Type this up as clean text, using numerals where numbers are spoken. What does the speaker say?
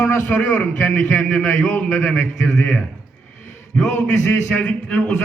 Sonra soruyorum kendi kendime yol ne demektir diye. Yol bizi sevdikleri uzak.